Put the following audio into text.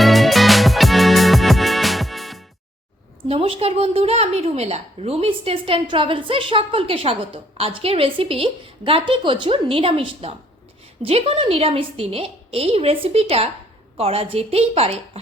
নমস্কার বন্ধুরা, আমি রুমেলা, রুমিস টেস্ট অ্যান্ড ট্রাভেলসের সকলকে স্বাগত। আজকের রেসিপি গাটি কচুর নিরামিষ দম। যে কোনো নিরামিষ দিনে এই রেসিপিটা করা যেতেই পারে।